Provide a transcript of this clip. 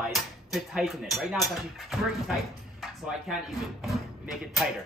To tighten it. Right now it's actually pretty tight, so I can't even make it tighter.